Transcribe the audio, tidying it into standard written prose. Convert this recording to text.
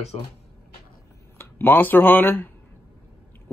So Monster Hunter.